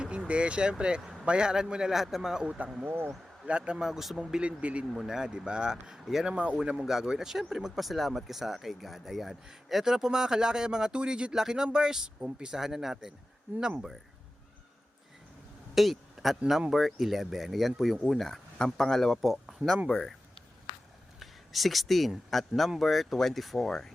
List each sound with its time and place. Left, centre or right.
0.3 s speech: right
2.8 s speech: right
3.4 s speech: right
3.8 s speech: centre
4.4 s speech: right
4.9 s speech: centre
6.2 s speech: right
6.8 s speech: centre
15.7 s a sound: centre
16.5 s speech: centre
19.9 s speech: centre
21.2 s a sound: centre
22.3 s speech: centre